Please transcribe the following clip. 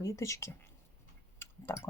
Квіточки. Так.